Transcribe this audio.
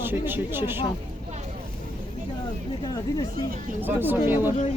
Чи що? Не зрозуміло.